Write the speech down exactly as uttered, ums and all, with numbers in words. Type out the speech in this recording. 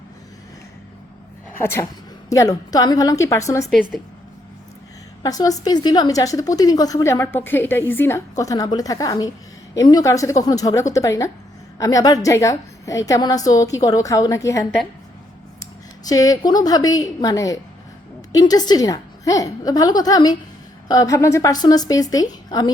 আচ্ছা গেল। তো আমি ভাবলাম কি পার্সোনাল স্পেস দিই। পার্সোনাল স্পেস দিল, আমি যার সাথে প্রতিদিন কথা বলি, আমার পক্ষে এটা ইজি না কথা না বলে থাকা। আমি এমনিও কারোর সাথে কখনো ঝগড়া করতে পারি না। আমি আবার জায়গা, এই কেমন আছো, কি করো, খাও নাকি, হ্যান ত্যান, সে কোনোভাবেই মানে ইন্টারেস্টেডই না। হ্যাঁ, ভালো কথা। আমি ভাবলাম যে পার্সোনাল স্পেস দেই আমি।